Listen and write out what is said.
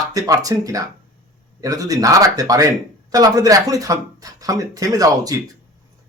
রাখতে পারছেন কিনা। এটা যদি না রাখতে পারেন তাহলে আপনাদের এখনই থেমে যাওয়া উচিত।